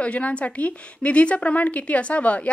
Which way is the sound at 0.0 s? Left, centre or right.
Left.